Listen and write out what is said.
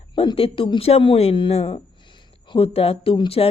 पण ते तुमच्यामुळे न होता तुमच्या.